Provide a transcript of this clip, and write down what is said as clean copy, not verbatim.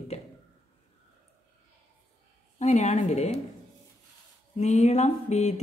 അങ്ങനെയാണെങ്കിൽ നീളം വീതി.